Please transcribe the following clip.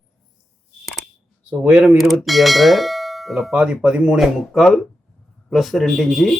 So உயரம் 27.5, இதில் பாதி 13.75 ப்ளஸ் 2 இன்ச்சு.